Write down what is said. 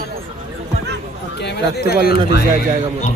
রাখতে পারলো না জায়গা মতো।